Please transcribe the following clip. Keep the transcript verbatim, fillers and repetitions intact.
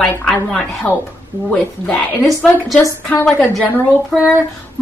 Like, I want help with that. And it's like just kind of like a general prayer.